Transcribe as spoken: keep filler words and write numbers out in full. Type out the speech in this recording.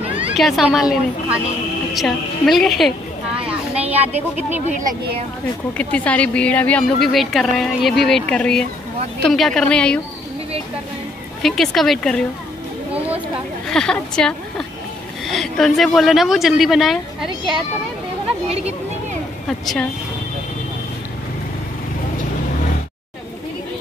क्या सामान लेने? खाने। अच्छा, मिल गए? हाँ यार, नहीं यार देखो कितनी भीड़ लगी है। देखो कितनी सारी भीड़ है, अभी हम लोग भी वेट कर रहे हैं, ये भी वेट कर रही है। तुम क्या करने आई हो? हम भी वेट कर रहे हैं। फिर किसका वेट कर रही हो? मोमोज का। अच्छा, तो उनसे बोलो ना वो जल्दी बनाए। अरे क्या तो नहीं, देखो ना भीड़ कितनी है। अच्छा।